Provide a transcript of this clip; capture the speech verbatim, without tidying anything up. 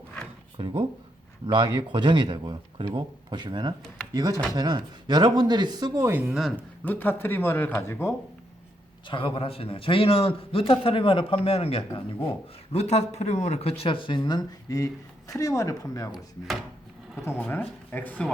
그리고 lock이 고정이 되고요. 그리고 보시면은 이거 자체는 여러분들이 쓰고 있는 루타 trimmer를 가지고 작업을 할 수 있는 거예요. 저희는 루타 trimmer를 판매하는 게 아니고 루타 trimmer를 교체할 수 있는 이 trimmer를 판매하고 있습니다. 보통 보면은 X,